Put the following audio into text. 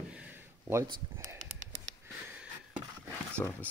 Lights. So this